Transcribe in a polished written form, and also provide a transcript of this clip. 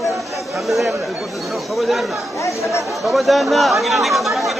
সবাই যায় না, সবাই যায় না।